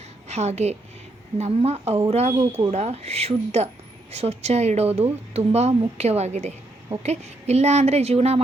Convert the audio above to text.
ಹಾಗೆ ನಮ್ಮ ಔರಾಗೂ ಕೂಡ ಶುದ್ಧ ಸ್ವಚ್ಛ ಇಡೋದು ತುಂಬ ಮುಖ್ಯವಾಗಿದೆ. ಓಕೆ, ಇಲ್ಲ ಅಂದರೆ ಜೀವನ.